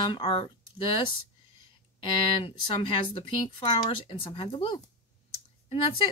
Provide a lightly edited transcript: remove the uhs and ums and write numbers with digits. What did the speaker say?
Are this, and some has the pink flowers and some have the blue. And that's it.